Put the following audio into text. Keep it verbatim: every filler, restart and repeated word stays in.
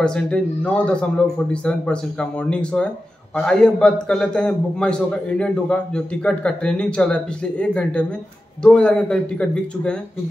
Percentage नौ दशमलव forty seven percent का morning show है। और आइए बात कर लेते हैं बुक माई शो का इंडियन टू का जो टिकट का ट्रेंडिंग चल रहा है। पिछले एक घंटे में दो हज़ार के करीब टिकट बिक चुके हैं। क्योंकि।